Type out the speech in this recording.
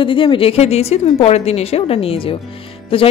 দিদি আমি রেখে দিয়েছি, তুমি পরের দিন এসে ওটা নিয়ে যেও। তো যাই।